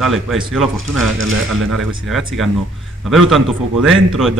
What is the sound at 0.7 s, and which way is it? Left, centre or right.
Speech, right.